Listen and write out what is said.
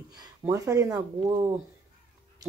Mwen fè li nan gwo.